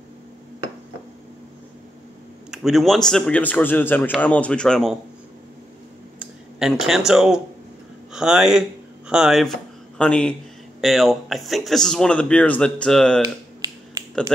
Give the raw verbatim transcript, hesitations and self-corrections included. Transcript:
We do one sip, we give a score zero to ten, we try them all until we try them all. Encanto High Hive Honey Ale. I think this is one of the beers that uh, that they